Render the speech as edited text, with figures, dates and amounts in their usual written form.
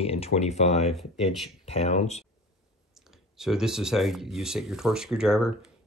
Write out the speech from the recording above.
And 25 inch pounds. So this is how you set your torque screwdriver.